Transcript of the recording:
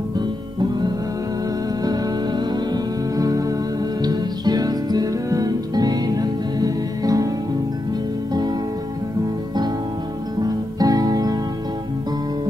Words just didn't mean a thing.